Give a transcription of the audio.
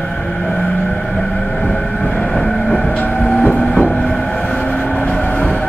(no speech)